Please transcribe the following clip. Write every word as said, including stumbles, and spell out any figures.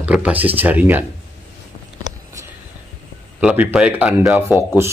Berbasis jaringan. Lebih baik Anda fokus.